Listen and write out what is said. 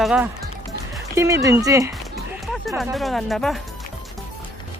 힘이 든지 꽃밭을 만들어 놨나 봐.